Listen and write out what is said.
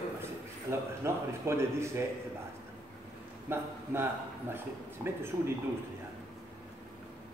Allora, no, risponde di sé e basta. Ma se si mette su un'industria.